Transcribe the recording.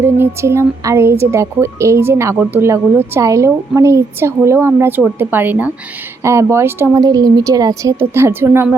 নিচ্ছিলাম। আর এই যে দেখো, এই যে নাগরদোল্লাগুলো চাইলেও মানে ইচ্ছা হলেও আমরা চড়তে পারি না, বয়সটা আমাদের লিমিটেড আছে, তো তার জন্য আমরা।